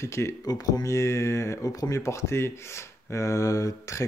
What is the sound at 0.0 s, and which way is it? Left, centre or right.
Speech, left.